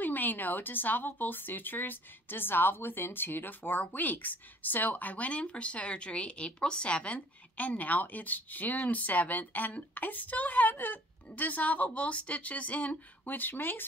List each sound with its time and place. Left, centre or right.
0.0 s speech: left